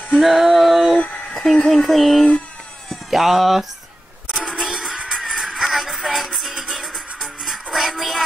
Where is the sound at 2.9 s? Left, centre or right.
Centre.